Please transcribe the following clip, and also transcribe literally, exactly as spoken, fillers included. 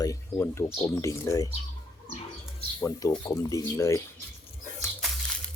อ้วนตัวกลมดิ่งเลย อ้วนตัวกลมดิ่งเลย